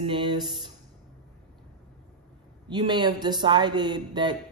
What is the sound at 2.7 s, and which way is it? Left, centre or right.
Speech, centre.